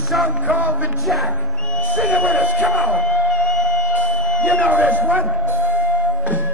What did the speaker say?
Song called The Jack. Sing it with us, come on. You know this one.